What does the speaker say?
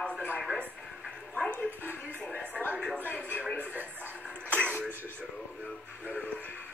The virus. Why do you keep using this? A lot of people say it's racist. It's not racist at all. No, not at all.